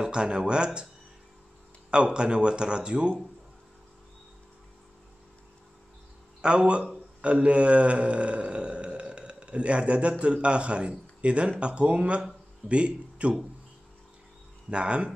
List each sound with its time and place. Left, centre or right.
0.0 s speech: centre
1.9 s a man's voice: centre
6.4 s a man's voice: right
14.7 s a man's voice: right